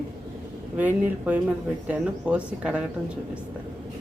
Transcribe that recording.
వేడి నీళ్ళు పొయ్యి మీద పెట్టాను, పోసి కడగటం చూపిస్తాను.